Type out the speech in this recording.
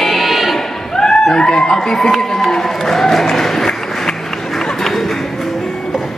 There you go. I'll be forgiven now.